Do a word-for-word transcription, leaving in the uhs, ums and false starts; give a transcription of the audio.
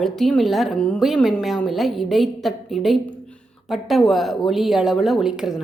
அழுத்தியும் இல்லை, ரொம்பயும் மென்மையாகவும் இல்லை, இடைத்தட் இடைப்பட்ட ஒ ஒலி அளவில் ஒலிக்கிறதுனால.